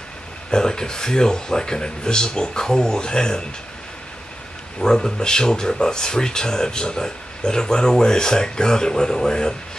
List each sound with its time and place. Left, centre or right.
0.5 s speech: centre
4.7 s speech: centre